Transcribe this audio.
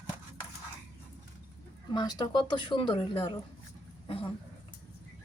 মাছটা কত সুন্দর হইলো আরো এখন।